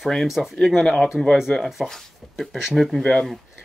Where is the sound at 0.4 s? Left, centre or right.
Centre.